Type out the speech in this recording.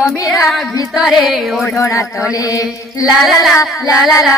ମୀରା ଭିତରେ ଓଢ଼ଣା ତଲେ, ଲା ଲା ଲା, ଲା ଲା ଲା।